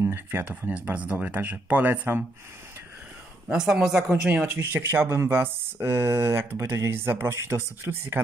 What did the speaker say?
Innych kwiatów. On jest bardzo dobry, także polecam. Na samo zakończenie oczywiście chciałbym Was, jak to powiedzieć, zaprosić do subskrypcji kanału.